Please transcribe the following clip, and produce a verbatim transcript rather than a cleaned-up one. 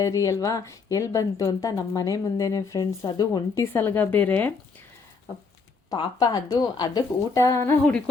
ಅಲ್ವಾ, ಎಲ್ಲಿ ಬಂತು ಅಂತ ನಮ್ಮ ಮನೆ ಮುಂದೆನೇ ಫ್ರೆಂಡ್ಸ್. ಅದು ಒಂಟಿ ಸಲಗ ಬೇರೆ ಪಾಪ, ಅದು ಅದಕ್ಕೆ ಊಟನ ಹುಡುಕೊ.